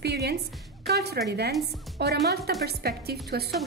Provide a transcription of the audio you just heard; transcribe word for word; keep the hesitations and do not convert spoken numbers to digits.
Experience, cultural events, or a Malta perspective to a social.